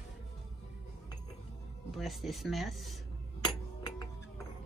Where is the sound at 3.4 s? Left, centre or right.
Centre.